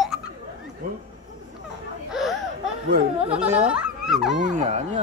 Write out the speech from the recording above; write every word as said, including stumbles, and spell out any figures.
어? 뭐야, 여보세요? 응이 아니야.